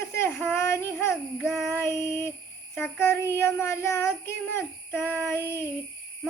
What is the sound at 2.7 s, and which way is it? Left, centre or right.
Child singing, left.